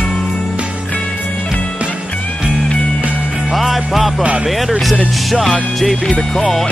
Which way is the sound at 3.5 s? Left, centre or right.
Centre.